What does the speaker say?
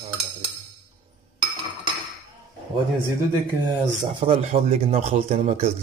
وغادي نزيدو ديك الزعفران الحر اللي قلنا مخلطين مع كاس.